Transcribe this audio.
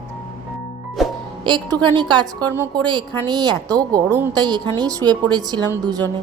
একটুখানি কাজকর্ম করে এখানেই এত গরম, তাই এখানেই শুয়ে পড়েছিলাম দুজনে।